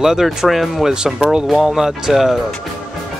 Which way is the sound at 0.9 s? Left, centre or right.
Centre.